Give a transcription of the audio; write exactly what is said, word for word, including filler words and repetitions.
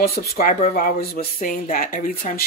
A subscriber of ours was saying that every time she